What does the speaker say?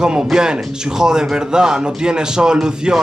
Como viene, su hijo de verdad no tiene solución.